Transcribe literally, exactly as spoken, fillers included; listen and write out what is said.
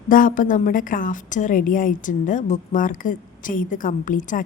ഇതാ അപ്പം നമ്മുടെ ക്രാഫ്റ്റ് റെഡി ആയിട്ടുണ്ട്. ബുക്ക് മാർക്ക് ചെയ്ത് കംപ്ലീറ്റ്.